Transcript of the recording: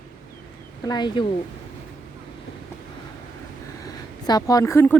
ไกลอยู่ สาวพรขึ้นคน